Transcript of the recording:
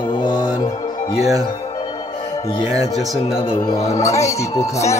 One, yeah, just another one. All these people coming.